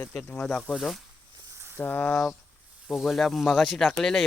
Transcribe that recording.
ते तुम्हाला दाखवतो. तर पोगोल्या मगाशी टाकलेलं.